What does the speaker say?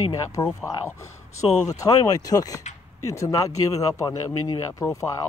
Minimat profile. So the time I took into not giving up on that Minimat profile